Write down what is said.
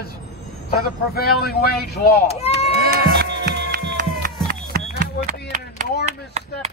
To the prevailing wage law. And that would be an enormous step.